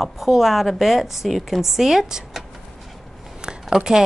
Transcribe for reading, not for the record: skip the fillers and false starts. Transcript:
I'll pull out a bit so you can see it. Okay.